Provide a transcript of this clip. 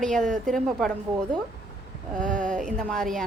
அது திரும்பப்படும் போது இந்த மாதிரியான.